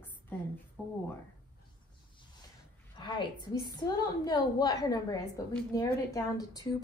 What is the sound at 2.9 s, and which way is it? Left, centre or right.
A woman's voice, centre.